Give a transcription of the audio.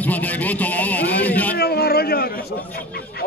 Da je gotova ova vožnja.